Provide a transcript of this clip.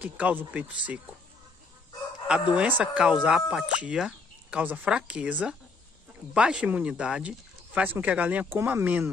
Que causa o peito seco? A doença causa apatia, causa fraqueza, baixa imunidade, faz com que a galinha coma menos.